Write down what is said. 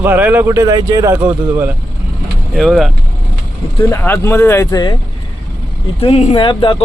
भरायला कुठे जायचे हे दाखवतो तुम्हाला. हे बघा, इथून आतमध्ये जायचंय. इथून मॅप दाखव.